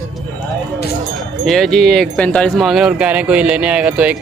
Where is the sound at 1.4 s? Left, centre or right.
Centre.